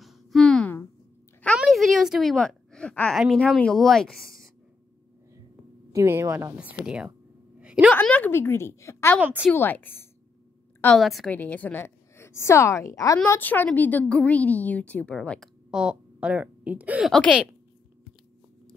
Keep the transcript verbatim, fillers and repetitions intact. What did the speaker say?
Hmm. How many videos do we want? I, I mean, how many likes do we want on this video? You know what? I'm not gonna be greedy. I want two likes. Oh, that's greedy, isn't it? Sorry. I'm not trying to be the greedy YouTuber like all other... Okay.